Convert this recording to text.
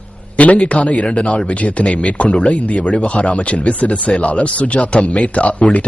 இலங்கைக்கான 2 நாள் விஜயத்தினை மேற்கொண்டுள்ள இந்திய வெளிவிவகார அமைச்சின் விசேட செயலாளர் சுஜாதா மேத்தா உள்ளிட்ட